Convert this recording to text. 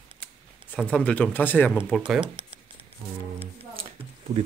산삼들 좀 자세히 한번 볼까요? 뿌리.